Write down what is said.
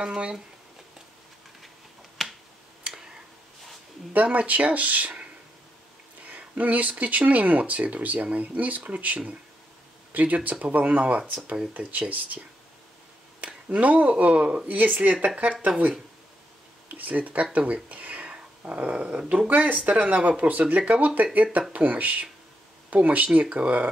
Дама чаш. Ну, не исключены эмоции, друзья мои, не исключены. Придется поволноваться по этой части. Но если эта карта вы, если эта карта вы. Другая сторона вопроса. Для кого-то это помощь. Помощь некого.